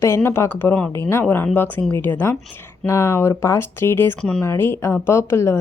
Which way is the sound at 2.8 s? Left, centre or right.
Left.